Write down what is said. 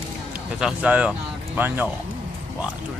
Ito tayo. Banyo. 1, 2.